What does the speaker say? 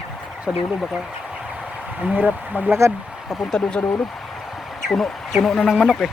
Sa dulo baka ang hirap maglakad papunta doon sa dulo. Puno, puno na ng manok eh.